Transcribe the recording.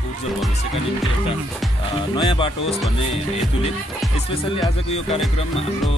उज्जवल भविष्यका निम्ति एउटा नयाँ बाटो होस् भन्ने हेतुले स्पेसल्ली आजको यो कार्यक्रम हाम्रो।